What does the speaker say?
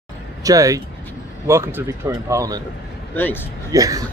Jay, welcome to the Victorian Parliament. Thanks. Yeah.